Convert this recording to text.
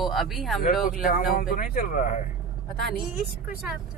तो अभी हम लोग लखनऊ तो नहीं चल रहा है, पता नहीं। इसको।